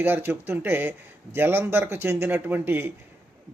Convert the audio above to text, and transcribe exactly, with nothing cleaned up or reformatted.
గారు చెప్తుంటే జలంధర్కు చెందినటువంటి.